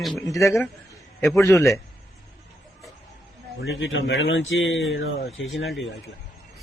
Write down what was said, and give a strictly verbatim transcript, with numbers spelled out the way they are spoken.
ఇంటి దగ్గర ఎప్పుడు చూడలే. పులికి ఇట్లా మెడలోంచి ఏదో చేసిందంటే ఇక ఇట్లా.